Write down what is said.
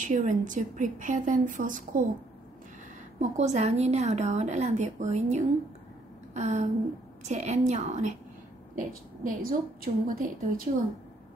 Children to prepare them for school. Một cô giáo như nào đó đã làm việc với những trẻ em nhỏ này để giúp chúng có thể tới trường.